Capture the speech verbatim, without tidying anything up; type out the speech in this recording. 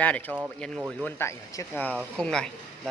Để cho bệnh nhân ngồi luôn tại chiếc khung này.